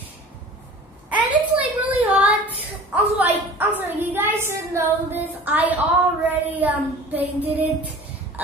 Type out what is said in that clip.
And it's like really hot. Also, you guys should know this. I already painted it.